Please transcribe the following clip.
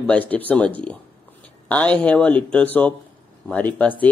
By step સમજીએ. I have a little shop. મારી પાસે.